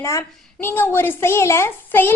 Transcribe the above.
நீங்க ஒரு செயலை